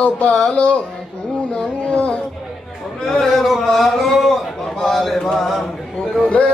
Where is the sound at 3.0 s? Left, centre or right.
Centre.